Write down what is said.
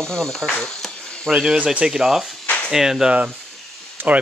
Put it on the carpet. What I do is I take it off and or I